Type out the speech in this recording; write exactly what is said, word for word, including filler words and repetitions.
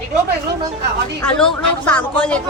อีกรูปหนึ่งอีกรูปหนึ่งอ่ะเอาดิ อ่ะรูปรูปสามคนอีก